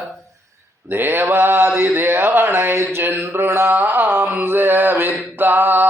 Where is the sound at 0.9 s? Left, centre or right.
Right.